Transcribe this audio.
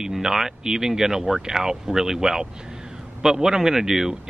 Not even gonna work out really well. But what I'm gonna do